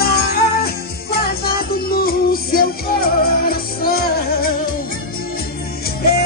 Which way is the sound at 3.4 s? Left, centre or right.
Left.